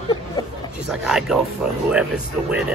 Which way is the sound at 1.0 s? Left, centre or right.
Centre.